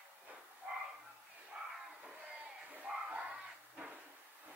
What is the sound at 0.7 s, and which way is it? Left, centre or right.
Bow-wow, right.